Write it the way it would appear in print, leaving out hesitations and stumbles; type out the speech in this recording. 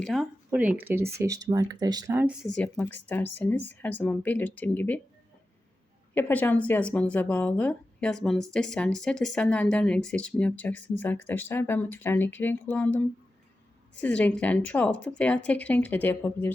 Bu renkleri seçtim arkadaşlar. Siz yapmak isterseniz her zaman belirttiğim gibi yapacağınız yazmanıza bağlı. Yazmanız desenli ise desenlerinden renk seçimini yapacaksınız arkadaşlar. Ben motiflerine iki renk kullandım. Siz renklerini çoğaltıp veya tek renkle de yapabilirsiniz.